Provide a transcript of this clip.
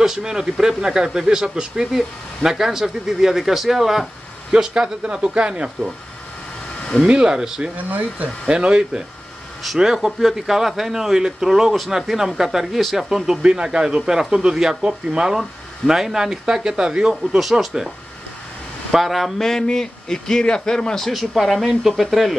Σημαίνει ότι πρέπει να κατεβείς από το σπίτι, να κάνεις αυτή τη διαδικασία, αλλά ποιος κάθεται να το κάνει αυτό; Μίλα ρε εσύ. Εννοείται. Εννοείται. Σου έχω πει ότι καλά θα είναι ο ηλεκτρολόγος να έρθει να μου καταργήσει αυτόν τον πίνακα εδώ πέρα, αυτόν τον διακόπτη μάλλον, να είναι ανοιχτά και τα δύο, ούτως ώστε παραμένει η κύρια θέρμανσή σου, παραμένει το πετρέλαιο.